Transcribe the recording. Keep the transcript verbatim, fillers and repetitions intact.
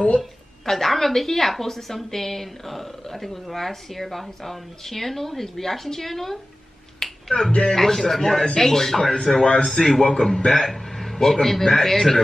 Cause I remember he had posted something, uh, I think it was last year, about his um channel, his reaction channel. What's up, gang? What's up, y'all? It's your boy Clarence N Y C. Welcome back. Welcome back to the